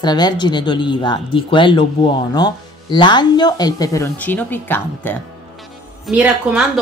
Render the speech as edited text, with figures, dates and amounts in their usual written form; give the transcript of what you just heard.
Extravergine d'oliva, di quello buono, l'aglio e il peperoncino piccante. Mi raccomando,